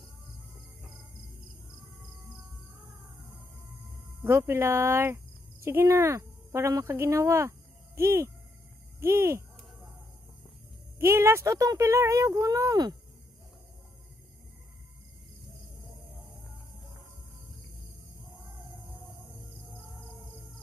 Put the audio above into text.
Go, Pilar. Sige na, para makaginawa. Gi. Gi. Gi, last utong Pilar, ayaw gunong.